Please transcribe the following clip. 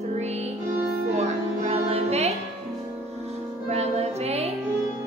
3, 4. Releve, releve.